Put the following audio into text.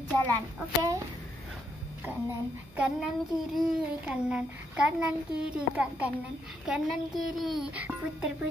Jalan, oke. Kanan, kanan, kiri, kanan, kanan, kiri, kanan, kanan, kiri, puter.